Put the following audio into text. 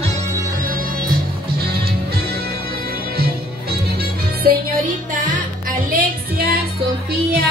Señorita Alexia Sofía.